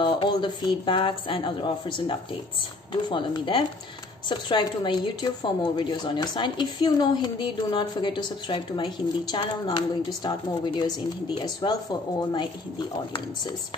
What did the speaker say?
All the feedbacks and other offers and updates. Do follow me there. Subscribe to my YouTube for more videos on your sign. If you know Hindi, do not forget to subscribe to my Hindi channel. Now I'm going to start more videos in Hindi as well for all my Hindi audiences.